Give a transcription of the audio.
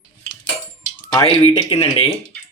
Oil వీటెక్కిందండి.